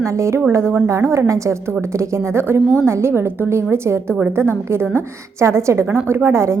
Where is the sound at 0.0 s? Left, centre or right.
Right.